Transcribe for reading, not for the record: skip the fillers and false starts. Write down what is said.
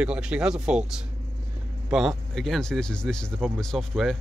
Vehicle actually has a fault. But again, see, this is the problem with software.